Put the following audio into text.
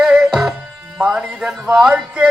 மனிதன் வாழ்க்கை.